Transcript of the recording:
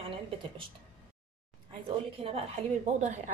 عن علبة القشطه. عايزه أقول لك هنا بقى الحليب البودر.